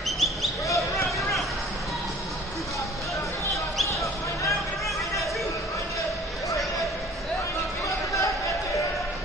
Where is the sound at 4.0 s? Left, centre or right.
Left.